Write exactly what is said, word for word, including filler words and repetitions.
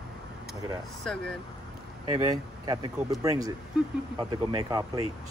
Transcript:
Look at that. So good. Hey, babe, Captain Kobe brings it. About to go make our plate.